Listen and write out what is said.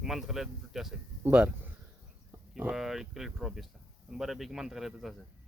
मंत्रालयात ड्युटी असेल किंवा कलेक्टर ऑफिसला, पण बऱ्यापैकी मंत्रालयातच असेल.